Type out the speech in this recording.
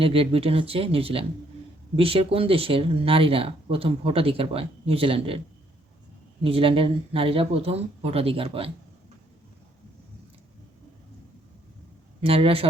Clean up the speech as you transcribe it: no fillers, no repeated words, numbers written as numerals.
Great Britain হচ্ছে New Zealand. বিশ্বের কোন দেশের নারীরা প্রথম ভোটাধিকার পায়? নিউজিল্যান্ডের। নিউজিল্যান্ডের নারীরা প্রথম ভোটাধিকার পায়। নারীরা।